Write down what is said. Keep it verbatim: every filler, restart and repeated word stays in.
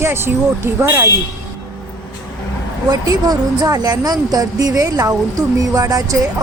अशी ओटी भरावी. वटी भरून झाल्यानंतर दिवे लावून तुम्ही वडाचे.